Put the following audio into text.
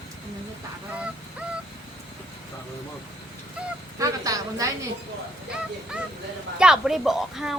อันนั้นจะตากเรา ตากเลยมั้ง ถ้ากระตากมันได้นี่ เจ้าบ่ได้บอกเฮา